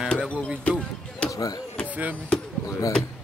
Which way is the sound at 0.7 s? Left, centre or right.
Left.